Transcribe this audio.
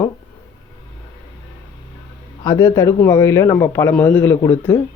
அதை தடுக்கும் வகையில் நம்ம பல மருந்துகளை கொடுத்து.